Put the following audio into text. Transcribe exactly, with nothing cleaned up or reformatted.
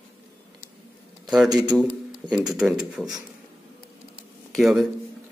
thirty two into twenty four কী হবে?